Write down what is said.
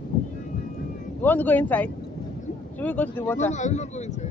You want to go inside? Should we go to the water? No, I will not go inside.